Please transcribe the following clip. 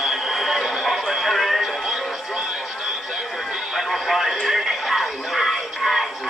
So Martin's drive stops after a gain. I tell you, no, Coach Barnes.